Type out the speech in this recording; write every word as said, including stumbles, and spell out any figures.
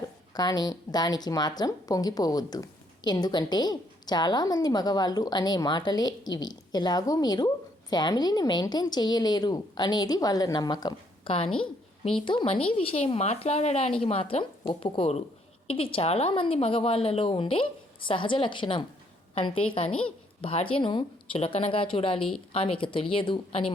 కానీ దానికి మాత్రం పొంగిపోవద్దు. ఎందుకంటే చాలామంది మగవాళ్ళు అనే మాటలే ఇవి. ఎలాగూ మీరు ఫ్యామిలీని మెయింటైన్ చేయలేరు అనేది వాళ్ళ నమ్మకం. కానీ మీతో మనీ విషయం మాట్లాడడానికి మాత్రం ఒప్పుకోరు. ఇది చాలామంది మగవాళ్లలో ఉండే సహజ లక్షణం. అంతేకాని భార్యను చులకనగా చూడాలి, ఆమెకు తెలియదు అని.